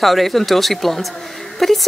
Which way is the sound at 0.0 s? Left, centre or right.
Centre.